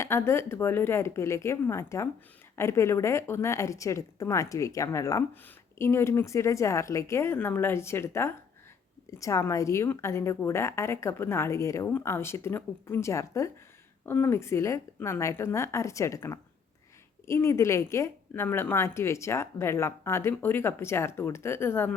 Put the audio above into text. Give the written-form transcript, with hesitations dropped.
അത് ഇതുപോലെ ഒരു അരിപ്പയിലേക്ക് മാറ്റാം. അരിപ്പയിലൂടെ ഒന്ന് അരിച്ചെടുത്ത് മാറ്റി വയ്ക്കാം വെള്ളം. ഇനി ഒരു മിക്സിയുടെ ജാറിലേക്ക് നമ്മൾ അരിച്ചെടുത്ത ചാമരിയും അതിന്റെ കൂടെ അര കപ്പ് നാളികേരവും ആവശ്യത്തിന് ഉപ്പും ചേർത്ത് ഒന്ന് മിക്സിയിൽ നന്നായിട്ടൊന്ന് അരച്ചെടുക്കണം. ഇനി ഇതിലേക്ക് നമ്മൾ മാറ്റി വെച്ച വെള്ളം ആദ്യം ഒരു കപ്പ് ചേർത്ത് കൊടുത്ത് ഇത്.